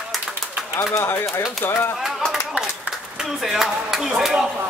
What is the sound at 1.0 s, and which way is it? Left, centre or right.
Speech, left.